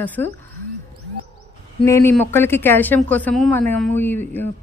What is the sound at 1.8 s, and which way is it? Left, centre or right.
Speech, centre.